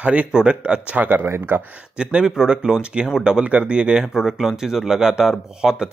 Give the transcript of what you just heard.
हर एक प्रोडक्ट अच्छा कर रहा है इनका। जितने भी प्रोडक्ट लॉन्च किए हैं वो डबल कर दिए गए हैं प्रोडक्ट लॉन्चेज, और लगातार बहुत।